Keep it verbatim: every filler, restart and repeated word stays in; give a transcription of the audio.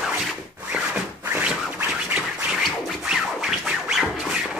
(no speech)